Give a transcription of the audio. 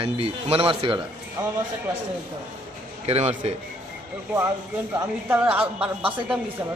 9B। তোমার মারছে কারা? আমার মারছে ক্লাস 10। কেরে মারছে? আমি তারা বাসাইতাম গেছি।